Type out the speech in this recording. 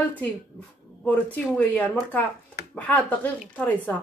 Healthy protein weeyaan. Marka maxaa daqiiqdu taraysaa?